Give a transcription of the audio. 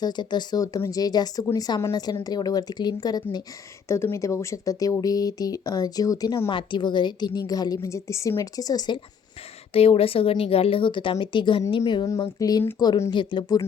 तसं होतं, म्हणजे जास्त कुणी सामान नसल्यानंतर एवढं वरती क्लीन करत नाही. तर तुम्ही ते बघू शकता, तेवढी ती जी होती ना माती वगैरे ती निघाली, म्हणजे ती सिमेंटचीच असेल. तर एवढं सगळं निघालं होतं. तर आम्ही तिघांनी मिळून मग क्लीन करून घेतलं पूर्ण.